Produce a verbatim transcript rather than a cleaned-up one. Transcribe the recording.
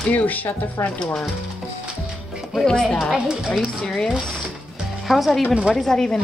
Ew, shut the front door. What is Ew, I, I that? Are you hate eggnog. serious? How is that even, what is that even?